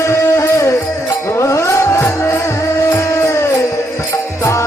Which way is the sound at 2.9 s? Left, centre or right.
Left.